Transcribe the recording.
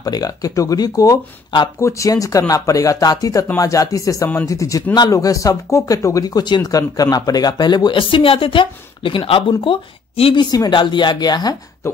पड़ेगा, कैटेगरी को आपको चेंज करना पड़ेगा। ताती ततमा जाति से संबंधित जितना लोग है सबको कैटेगरी को चेंज करना पड़ेगा। पहले वो एससी में आते थे, लेकिन अब उनको ईबीसी में डाल दिया गया है, तो।